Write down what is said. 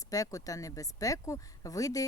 Спеку та небезпеку, види.